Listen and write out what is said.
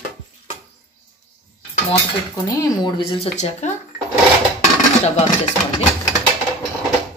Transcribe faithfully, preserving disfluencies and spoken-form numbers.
మూత పెట్టుకుని మూడు విజిల్స్ వచ్చాక స్టవ్ ఆఫ్ చేసుకోండి.